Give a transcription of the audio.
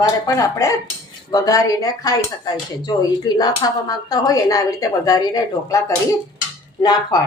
સવારે પણ આપણે વઘારીને ખાઈ શકાય છે. જો ઇડલી ન ખાવા માંગતા હોય એને આવી રીતે વઘારીને ઢોકળા કરી નાખવાના.